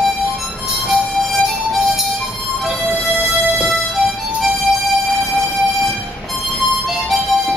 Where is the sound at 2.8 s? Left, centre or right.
Right.